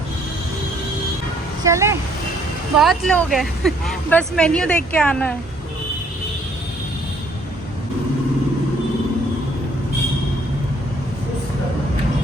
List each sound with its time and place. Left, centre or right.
1.6 s speech: centre